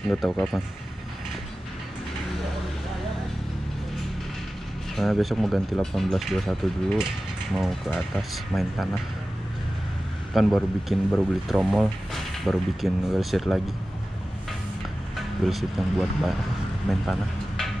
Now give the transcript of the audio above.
Nggak tahu kapan. Soalnya besok mau ganti 1821 dulu, mau ke atas main tanah. Kan baru beli tromol, baru bikin wheelset lagi. Wheelset yang buat main tanah.